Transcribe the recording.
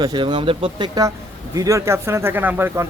এবং আমাদের প্রত্যেকটা ভিডিওর ক্যাপশনে থাকা নাম্বারে।